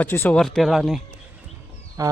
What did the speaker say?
2500 વર્ષ પહેલાંની.